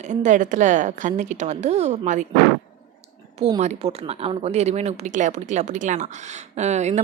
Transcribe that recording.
இந்த இடத்துல கண்ணுக்கிட்ட வந்து ஒரு மாதிரி பூ மாதிரி போட்டிருந்தாங்க. அவனுக்கு வந்து எதுவுமே எனக்கு பிடிக்கல பிடிக்கல பிடிக்கலனா இந்த.